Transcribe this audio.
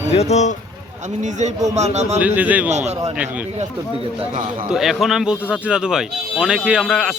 যেহেতু আমি নিজেই প্রমাণ, আমার নিজেই প্রমাণ, বাজার হয় না। এক মিনিট। ঠিক আছে, তোর দিকে তাকাই। তো এখন আমি বলতে চাচ্ছি দাদু ভাই, অনেকেই আমরা।